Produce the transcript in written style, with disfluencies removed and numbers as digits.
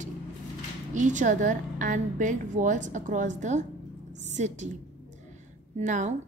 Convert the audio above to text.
each other and built walls across the city. Now,